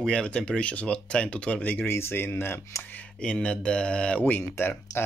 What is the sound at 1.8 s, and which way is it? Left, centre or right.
Speech, left.